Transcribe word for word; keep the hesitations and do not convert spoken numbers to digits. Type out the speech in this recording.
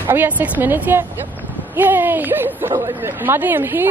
Are we at six minutes yet? Yep. Yay! My damn hair.